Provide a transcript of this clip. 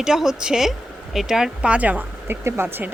এটা হচ্ছে এটার পাজামা, দেখতে পাচ্ছেন।